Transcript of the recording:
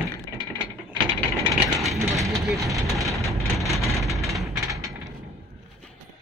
काफ़ी मजबूत गेट है।